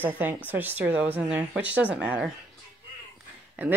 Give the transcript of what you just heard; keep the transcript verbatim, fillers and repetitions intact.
I think. So I just threw those in there, which doesn't matter. And